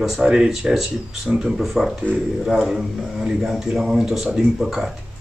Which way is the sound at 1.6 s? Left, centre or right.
Centre.